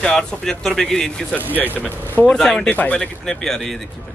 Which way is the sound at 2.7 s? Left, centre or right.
Centre.